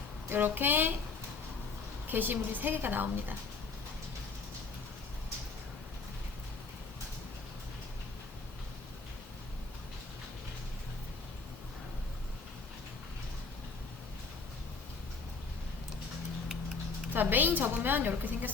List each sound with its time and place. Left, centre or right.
0.3 s a woman's voice: right
2.0 s a woman's voice: right
17.2 s a woman's voice: right